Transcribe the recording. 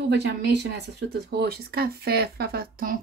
Uva de ameixa nessas frutas roxas, café, fava tonka.